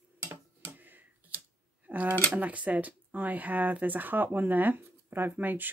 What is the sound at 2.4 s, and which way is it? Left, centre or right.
Speech, right.